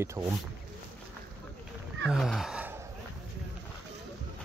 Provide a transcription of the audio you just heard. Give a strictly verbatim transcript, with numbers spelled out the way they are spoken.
Turm. Ah.